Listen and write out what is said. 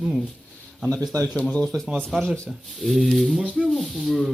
Ну, а на підставі чого, можливо, хтось на вас скаржився? І, можливо,